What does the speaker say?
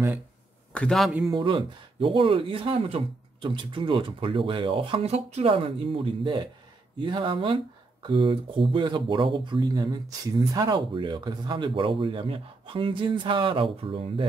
그 다음 인물은 요걸 이 사람은 좀 집중적으로 좀 보려고 해요. 황석주라는 인물인데 이 사람은 그 고부에서 뭐라고 불리냐면 진사라고 불려요. 그래서 사람들이 뭐라고 불리냐면 황진사라고 부르는데.